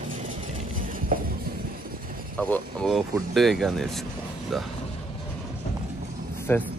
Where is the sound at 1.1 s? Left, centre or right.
Right.